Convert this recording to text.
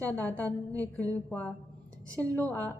나단의 글과 실로.